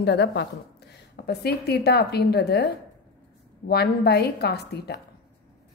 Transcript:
பார்க்கணும். அப்போ seek theta அப்படின்றது 1 by cos theta.